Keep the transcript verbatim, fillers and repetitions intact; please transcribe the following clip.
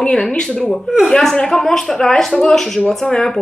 Nina, ništa drugo. Ja sam rekla, možeš radiš šta god hoćeš u životu, samo nemoj.